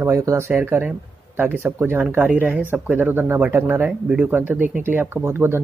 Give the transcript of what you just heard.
भाइयों के साथ शेयर करें ताकि सबको जानकारी रहे, सबको इधर उधर ना भटकना रहे। वीडियो को अंत तक देखने के लिए आपका बहुत बहुत धन्यवाद।